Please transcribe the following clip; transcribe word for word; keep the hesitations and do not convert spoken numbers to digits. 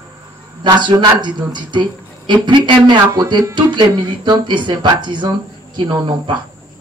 nationale d'identité et puis elle met à côté toutes les militantes et sympathisantes qui n'en ont pas.